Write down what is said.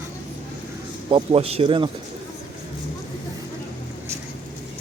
По площі Ринок.